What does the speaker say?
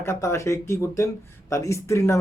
টাকা সে কি করতেন, তার স্ত্রীর নামে।